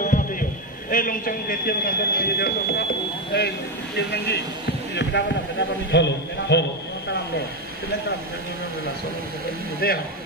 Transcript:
Longchang ke tiang nang. Hello, hello.